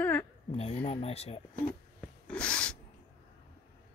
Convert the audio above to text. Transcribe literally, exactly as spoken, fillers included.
No, you're not nice yet.